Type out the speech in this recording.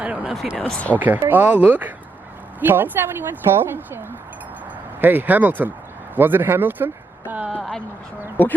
I don't know if he knows. Okay. Ah, look. Paul? He wants that when he wants your Paul? Attention. Hey, Hamilton. Was it Hamilton? I'm not sure. Okay.